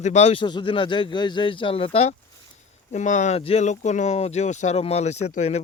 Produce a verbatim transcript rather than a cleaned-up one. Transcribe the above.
બાવીસો સુધીના જય ગઈ જય ચાલ હતા. એમાં જે લોકોનો જેવો સારો માલ હશે તો એને.